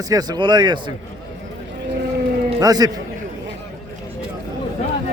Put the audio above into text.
Gelsin, kolay gelsin. Nasip.